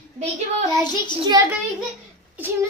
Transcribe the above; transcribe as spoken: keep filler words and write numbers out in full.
Bekle baba. Gelecek şimdi. İki dakika bekle. Şimdi.